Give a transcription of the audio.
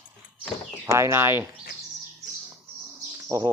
ภายใน โอ้โห